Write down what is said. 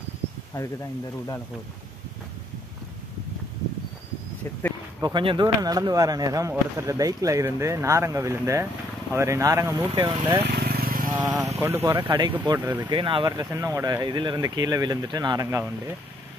அதுக்கு தான் இந்த ரூடால் போகுது. செத்து இப்போ கொஞ்சம் தூரம் நடந்து வர நேரம் ஒருத்தர் பைக்கில் இருந்து நாரங்க விழுந்த அவர் நாரங்க மூட்டை வந்து கொண்டு போகிற கடைக்கு போடுறதுக்கு நான் அவர்கிட்ட சொன்ன உங்களோட இதிலிருந்து கீழே விழுந்துட்டு நாரங்கா உண்டு.